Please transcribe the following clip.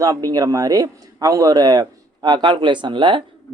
அப்படிங்கிற மாதிரி அவங்க ஒரு கால்குலேஷனில்.